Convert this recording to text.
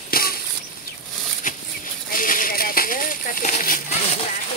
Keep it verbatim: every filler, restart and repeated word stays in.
अहिले गरेको थियो कति।